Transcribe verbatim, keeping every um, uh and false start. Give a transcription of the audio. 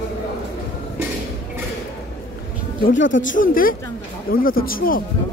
여기가 더 추운데? 여기가 더 추워.